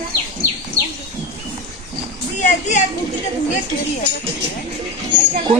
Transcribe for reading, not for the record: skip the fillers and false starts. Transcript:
দিয়ে দিয়ে। কোন?